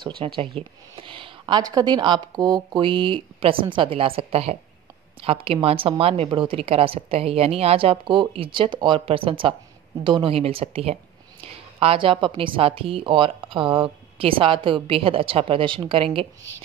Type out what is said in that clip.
सोचना चाहिए। आज का दिन आपको कोई प्रशंसा दिला सकता है, आपके मान सम्मान में बढ़ोतरी करा सकता है, यानी आज आपको इज्जत और प्रशंसा दोनों ही मिल सकती है। आज आप अपने साथी और के साथ बेहद अच्छा प्रदर्शन करेंगे।